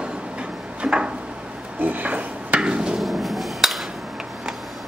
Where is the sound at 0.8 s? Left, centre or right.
Centre.